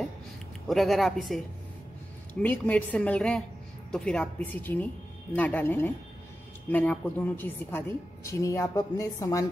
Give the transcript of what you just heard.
और अगर आप इसे मिल्क मेड से मल रहे हैं तो फिर आप पिसी चीनी ना डालें। मैंने आपको दोनों चीज़ दिखा दी। चीनी आप अपने सामान।